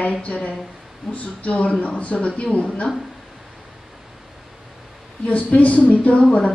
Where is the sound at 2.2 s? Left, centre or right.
Left.